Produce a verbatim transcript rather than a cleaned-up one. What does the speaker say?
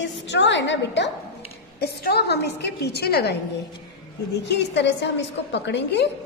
Straw है ना बेटा, स्ट्रॉ हम इसके पीछे लगाएंगे। ये देखिए इस तरह से हम इसको पकड़ेंगे।